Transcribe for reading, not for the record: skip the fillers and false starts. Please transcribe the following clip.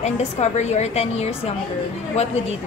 And discover you are 10 years younger, what would you do?